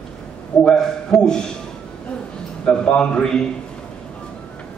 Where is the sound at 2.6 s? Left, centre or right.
Left.